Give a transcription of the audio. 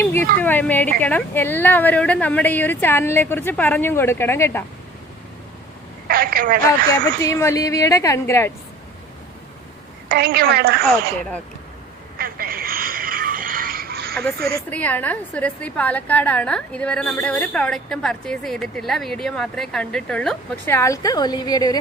Gift മേടിക്കണം. എല്ലാവരോടും നമ്മുടെ ഈ ഒരു ചാനലിനെ കുറിച്ച് പറഞ്ഞും കൊടുക്കണം കേട്ടോ. Okay madam. Okay, അപ്പൊ team ഒലീവിയയുടെ congrats. Thank you madam. Okay. അപ്പൊ സുരശ്രീയാണ്, സുരശ്രീ പാലക്കാടാണ്. ഇതുവരെ നമ്മുടെ ഒരു പ്രോഡക്റ്റും പർച്ചേസ് ചെയ്തിട്ടില്ല, വീഡിയോ മാത്രമേ കണ്ടിട്ടുള്ളൂ. പക്ഷെ ആൾക്ക് ഒലീവിയയുടെ ഒരു